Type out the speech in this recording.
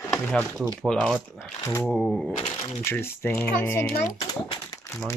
We have to pull out. Oh, interesting. Comes with monkey.